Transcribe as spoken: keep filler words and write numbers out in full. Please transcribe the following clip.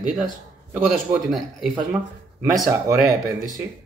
Adidas. Εγώ θα σου πω ότι είναι ύφασμα, μέσα ωραία επένδυση.